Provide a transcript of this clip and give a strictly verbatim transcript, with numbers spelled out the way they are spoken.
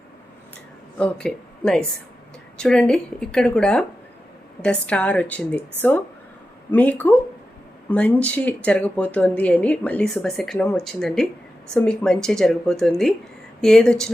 Okay, nice. చూడండి, ఇక్కడ కూడా the star వచ్చింది. సో మీకు మంచి జరగబోతోంది అని మళ్ళీ శుభశకునం వచ్చిందండి. సో మీకు మంచి జరగబోతుంది. ఏది వచ్చినా.